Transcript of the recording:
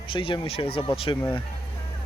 Przejdziemy się, zobaczymy.